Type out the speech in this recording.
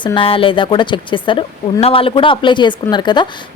ఉన్నాయా లేదా కూడా చెక్ చేస్తారు. ఉన్న వాళ్ళు కూడా అప్లై చేసుకున్నారు కదా.